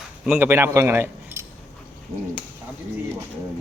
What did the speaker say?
มึงก็ไปนับก่อนก็ได้ นี่ 34 บ่ เออ